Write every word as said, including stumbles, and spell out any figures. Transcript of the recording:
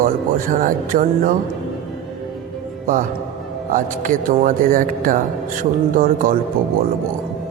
গল্প শোনার জন্য। বাহ, আজকে তোমাদের একটা সুন্দর গল্প বলবো।